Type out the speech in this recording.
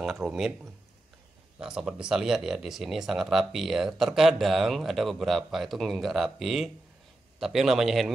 Rumit. Nah, sobat bisa lihat ya, di sini sangat rapi ya. Terkadang ada beberapa itu enggak rapi, tapi yang namanya handmade.